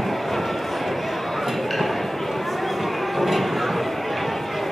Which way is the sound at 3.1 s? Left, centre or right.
Centre.